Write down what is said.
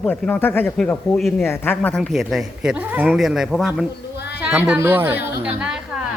เปิดพี่น้องถ้าใครจะคุยกับครูอินเนี่ยทักมาทางเพจเลยเพจของโรงเรียนเลยเพราะว่ามัน ใช่ ทำบุญด้วย ทำบุญกันได้ค่ะ